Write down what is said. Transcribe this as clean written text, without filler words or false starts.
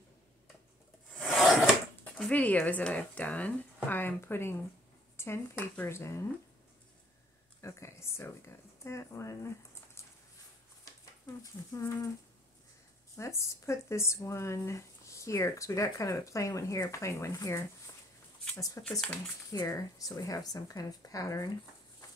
Videos that I've done. I'm putting 10 papers in. Okay, so we got that one. Let's put this one here, because we got kind of a plain one here, plain one here. Let's put this one here so we have some kind of pattern.